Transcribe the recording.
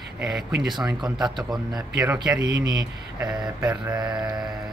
Quindi sono in contatto con Piero Chiarini per